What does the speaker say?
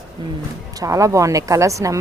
చాలా బాగున్నాయి కలర్స్.